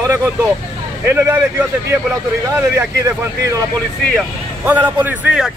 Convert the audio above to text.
Ahora con todo. Él lo había metido hace tiempo, las autoridades de aquí, de Fantino, la policía. Oiga, la policía.